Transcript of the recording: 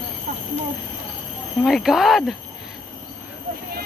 Oh my God!